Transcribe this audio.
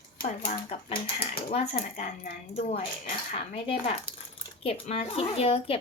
ปล่อยวางกับปัญหาหรือว่าสถานการณ์นั้นด้วยนะคะ ไม่ได้แบบ เก็บมาคิดเยอะเก็บ